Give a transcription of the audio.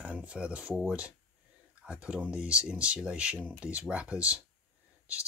And further forward, I put on these insulation, these wrappers, just